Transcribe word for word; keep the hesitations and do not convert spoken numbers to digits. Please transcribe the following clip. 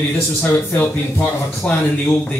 This was how it felt being part of a clan in the old days.